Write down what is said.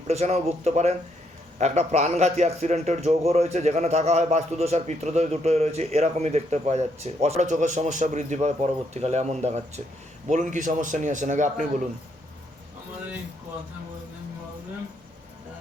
ডিপ্রেশনেও ভুগতে পারেন। একটা প্রাণঘাতী অ্যাক্সিডেন্টের যোগও রয়েছে, যেখানে থাকা হয় বাস্তুদোষ আর পিতৃদোষ দুটোই রয়েছে, এরকমই দেখতে পাওয়া যাচ্ছে। অসড়া চোখের সমস্যা বৃদ্ধি পাবে পরবর্তীকালে, এমন দেখাচ্ছে। বলুন কি সমস্যা নিয়ে আসেন, আগে আপনি বলুন। আমার এই কথা বলতে প্রবলেম।